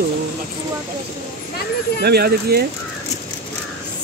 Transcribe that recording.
Ma'am यहाँ देखिए।